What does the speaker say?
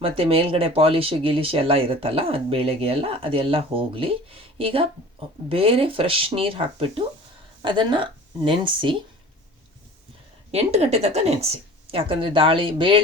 ಮತ್ತು ಮೇಲ್ಗಡೆ ಪಾಲಿಶ್ ಗಿಲಿಶ್ ಎಲ್ಲ ಇರುತ್ತಲ್ಲ, ಅದು ಬೇಳೆಗೆ ಎಲ್ಲ ಅದೆಲ್ಲ ಹೋಗಲಿ. ಈಗ ಬೇರೆ ಫ್ರೆಶ್ ನೀರು ಹಾಕಿಬಿಟ್ಟು ಅದನ್ನು ನೆನೆಸಿ 8 ಗಂಟೆ ತನಕ ನೆನೆಸಿ. ಯಾಕಂದರೆ ಬೇಳೆ.